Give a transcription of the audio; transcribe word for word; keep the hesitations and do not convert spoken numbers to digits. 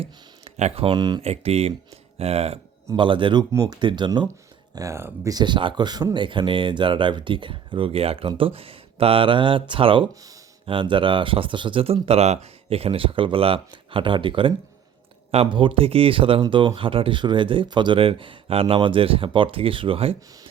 এখন একটি বলা যায় রোগ মুক্তির জন্য বিশেষ আকর্ষণ। এখানে যারা ডায়াবেটিক রোগে আক্রান্ত তারা ছাড়াও যারা স্বাস্থ্য সচেতন তারা এখানে সকালবেলা হাঁটাহাঁটি করেন। ভোর থেকেই সাধারণত হাঁটাহাঁটি শুরু হয়ে যায়, ফজরের নামাজের পর থেকেই শুরু হয়।